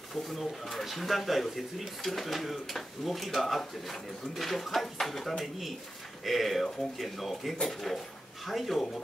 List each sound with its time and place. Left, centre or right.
0.1 s speech: centre